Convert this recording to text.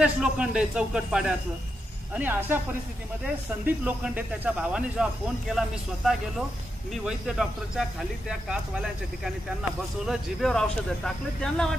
लोखंडे चौकटपाड्याचं. आणि अशा परिस्थितीमध्ये संदीप लोखंडे त्याच्या भावाने जेव्हा फोन केला, मी स्वतः गेलो, मी वैद्य डॉक्टरच्या खाली त्या काचवाल्यांच्या ठिकाणी त्यांना बसवलं, जिभेवर औषधं टाकले, त्यांना.